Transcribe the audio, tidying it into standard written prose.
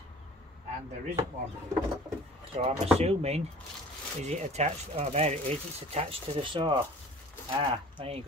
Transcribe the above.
And there isn't one. So I'm assuming, is it attached? Oh, there it is, it's attached to the saw. Ah, there you go.